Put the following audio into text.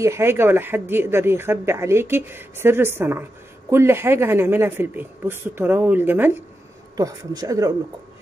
حاجة ولا حد يقدر يخبي عليكي سر الصنعة، كل حاجة هنعملها في البيت. بصوا الطراوه والجمال تحفة، مش قادرة أقول لكم.